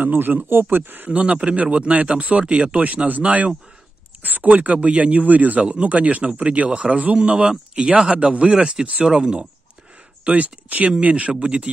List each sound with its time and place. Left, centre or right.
0.0 s speech: right
0.5 s speech: right
1.1 s speech: right
2.4 s speech: right
3.1 s speech: right
5.2 s speech: right; by 8.1 s centre
8.1 s speech: right
10.3 s speech: right